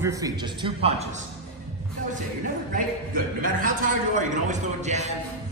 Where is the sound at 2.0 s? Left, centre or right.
Right.